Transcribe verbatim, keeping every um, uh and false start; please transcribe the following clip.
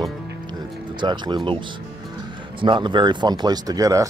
It's actually loose. It's not in a very fun place to get at.